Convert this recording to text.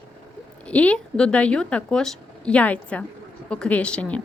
І додаю також яйця покришені.